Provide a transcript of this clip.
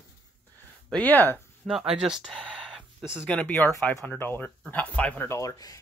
But yeah, no, this is going to be our $500, not $500,